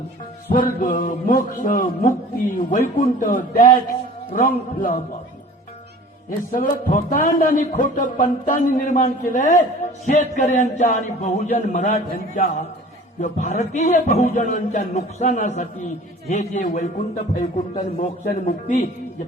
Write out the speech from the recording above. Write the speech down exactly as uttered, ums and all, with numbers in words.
स्वर्ग, मोक्ष, मुक्ती, वैकुंठ, that's wrong philosophy. हे सगळं थोतांड आणि खोटं पंतांनी निर्माण केलंय शेतकऱ्यांच्या आणि बहुजन मराठ्यांच्या किंवा भारतीय बहुजनांच्या नुकसानासाठी. हे जे वैकुंठ, फैकुंठ आणि मोक्ष आणि मुक्ती जे.